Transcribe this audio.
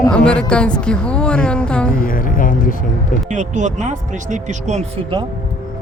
Американські гори он там. Ігор, Андрюша. Отут од нас прийшли пішком сюди.